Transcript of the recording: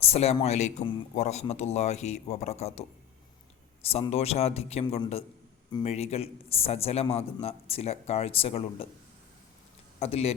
അസ്സലാമു അലൈക്കും വറഹ്മത്തുള്ളാഹി വബറകാത്തു. സന്തോഷാധിക്യം കൊണ്ട് മിഴികൾ സജലമാകുന്ന ചില കാഴ്ചകളുണ്ട്. അതിൽ.